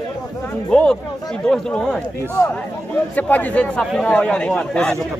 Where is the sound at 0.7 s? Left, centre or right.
Centre.